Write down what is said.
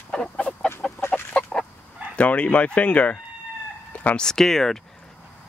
Don't eat my finger. I'm scared.